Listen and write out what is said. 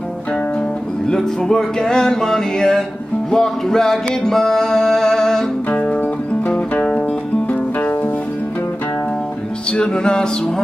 Well, he looked for work and money and walked a ragged mile. And his children are so